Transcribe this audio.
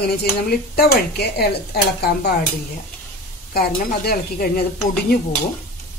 അങ്ങനെ ചെയ്ത് നമ്മൾ ഇട്ട വഴിക്ക് ഇളക്കാൻ പാടില്ല, കാരണം അത് ഇളക്കി കഴിഞ്ഞാൽ അത് പൊടിഞ്ഞു പോകും.